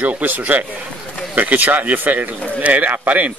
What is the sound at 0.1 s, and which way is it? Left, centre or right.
Speech, right.